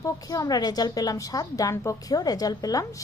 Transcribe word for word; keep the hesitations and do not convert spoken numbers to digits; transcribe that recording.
পক্ষেও আমরা রেজাল্ট পেলাম সাত, ডান পক্ষেও রেজাল্ট পেলাম।